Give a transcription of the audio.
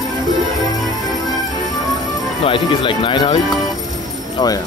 No, I think it's like 900. Oh yeah.